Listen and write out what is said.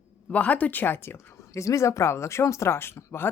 Багато чатів. Візьміть за правило, якщо вам страшно, багато.